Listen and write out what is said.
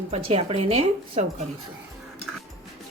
પછી આપણે એને સર્વ કરીશું.